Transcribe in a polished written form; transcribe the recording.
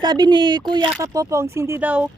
Sabi ni Kuya Kapopong, hindi daw.